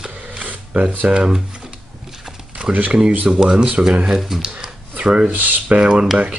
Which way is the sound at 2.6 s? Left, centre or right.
Right.